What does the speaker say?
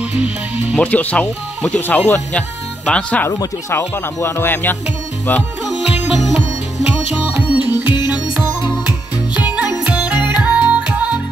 1,6 triệu, 1,6 triệu luôn nhá. Bán xả luôn 1,6 triệu, bác nào mua đâu em nhá. Vâng.